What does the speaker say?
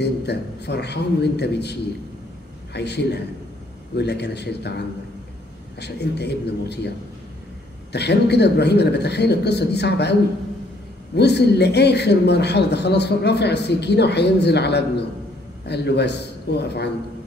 انت فرحان وانت بتشيل، هيشيلها ويقول لك أنا شلت عنك عشان انت ابن مطيع. تخيلوا كده إبراهيم، أنا بتخيل القصة دي صعبة قوي، وصل لآخر مرحلة، ده خلاص رافع السكينة وهينزل على ابنه، قال له بس اقف عنده.